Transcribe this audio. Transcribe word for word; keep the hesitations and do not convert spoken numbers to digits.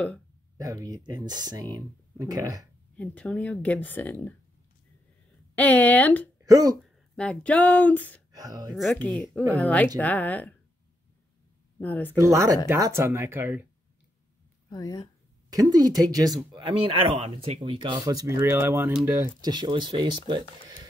That would be insane. Okay. Antonio Gibson. And who? Mac Jones. Oh, it's rookie. Ooh, I like that. Not as good. A lot of dots on that card. Oh, yeah. Couldn't he take just, I mean, I don't want him to take a week off. Let's be real. I want him to, to show his face, but.